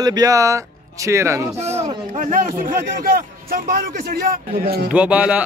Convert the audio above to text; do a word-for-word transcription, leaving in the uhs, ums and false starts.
بیا چھ رنز. الله رسول خاطر وکړه، سنبالو کې سړیا. دوه باله.